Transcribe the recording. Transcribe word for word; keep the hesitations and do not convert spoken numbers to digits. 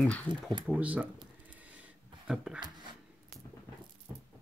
Je vous propose, hop là.